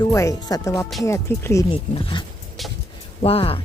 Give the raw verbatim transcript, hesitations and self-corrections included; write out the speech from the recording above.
ด้วยสัตวแพทย์ที่คลินิกนะคะ ว่า